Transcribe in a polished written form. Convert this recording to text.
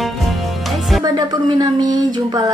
Hai Sobat Dapur Minami, jumpa